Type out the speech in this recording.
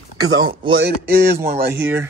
Because, well, it is one right here.